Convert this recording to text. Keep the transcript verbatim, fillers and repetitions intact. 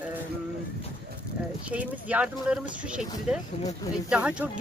Şeyimiz, yardımlarımız şu şekilde. Daha çok.